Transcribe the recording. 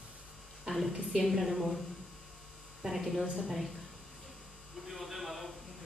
A los que siembran amor, para que no desaparezca. Último tema, ¿no?